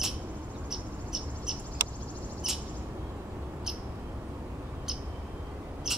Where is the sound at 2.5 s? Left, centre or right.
Centre.